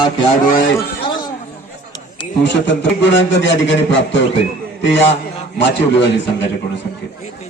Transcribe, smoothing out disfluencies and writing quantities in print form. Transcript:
खेळाडू आहे. पुरुषतंत्र गुणांकन या ठिकाणी प्राप्त होते ते या माची संघाच्या गुणसंख्येत.